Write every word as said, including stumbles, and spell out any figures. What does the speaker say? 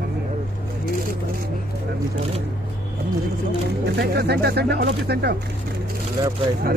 Center, center, center, all of you center. Left, right.